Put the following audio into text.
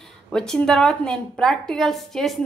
వచ్చిన తర్వాత నేను ప్రాక్టికల్స్ చేసిన.